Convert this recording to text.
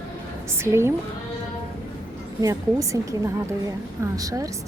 Слім, м'якусенький, нагадує шерсть.